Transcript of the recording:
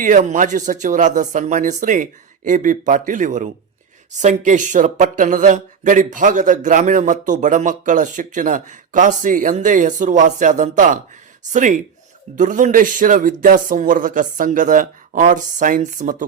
ಮಾಜಿ ಸಚಿವರಾದ ಸನ್ಮಾನ್ಯ ಶ್ರೀ ಎ.ಬಿ. ಪಾಟೀಲ್ ಇವರು. ಸಂಕೇಶ್ವರ ಪಟ್ಟಣದ ಗಡಿಭಾಗದ ಗ್ರಾಮೀಣ ಮತ್ತು ಬಡ ಮಕ್ಕಳ ಶಿಕ್ಷಣ ಕಾಶಿ ಎಂದೇ ಹೆಸರುವಾಸಿಯಾದಂಥ ಶ್ರೀ ದುರದುಂಡೇಶ್ವರ ವಿದ್ಯಾ ಸಂವರ್ಧಕ ಸಂಘದ ಆರ್ಟ್ಸ್, ಸೈನ್ಸ್ ಮತ್ತು